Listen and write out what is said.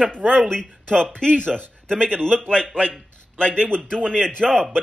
Temporarily to appease us, to make it look like they were doing their job. But